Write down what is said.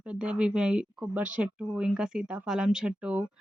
పెద్దవి కొబ్బరి చెట్టు, ఇంకా సీతాఫలం చెట్టు.